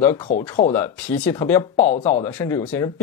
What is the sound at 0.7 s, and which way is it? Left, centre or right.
Speech, centre.